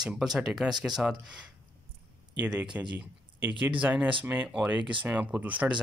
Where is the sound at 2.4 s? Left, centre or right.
Centre.